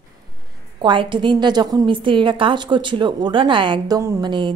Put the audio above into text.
কয়েকটা দিনটা যখন মিস্ত্রিরা কাজ করছিল, ওরা না একদম মানে।